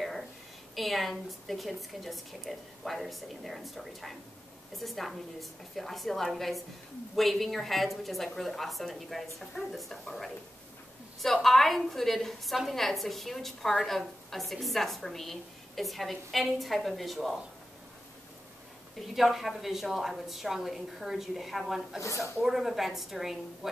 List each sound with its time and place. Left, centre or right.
0.7 s a woman's voice: centre
11.4 s a woman's voice: centre
18.9 s a woman's voice: centre
22.0 s speech: left
22.4 s a woman's voice: centre